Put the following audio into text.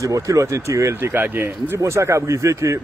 Di bon, ki lòt enterè l te ka genyen? M di bon, sa kab rive ke.